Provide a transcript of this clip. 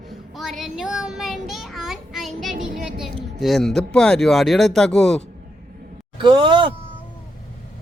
ഒരഞ്ഞു പോകാൻ വേണ്ടി അവൻ അതിന്റെ അടിയിൽ വെച്ചേക്കുന്നു. എന്ത് പരിപാടിയുടെ ഇത്താക്കോ?